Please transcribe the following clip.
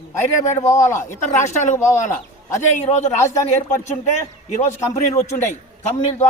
హైదరాబాద్ పోవాలా, ఇతర రాష్ట్రాలకు పోవాలా. అదే ఈరోజు రాజధాని ఏర్పరచుంటే ఈరోజు కంపెనీలు వచ్చుండేవి. కంపెనీల ద్వారా.